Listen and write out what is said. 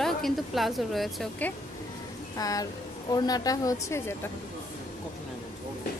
কিন্তু প্লাজো রয়েছে। ওকে, আর ওড়নাটা হচ্ছে যেটা। কটনের মধ্যে।